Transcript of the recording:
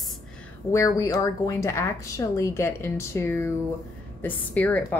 Where we are going to actually get into the spirit box.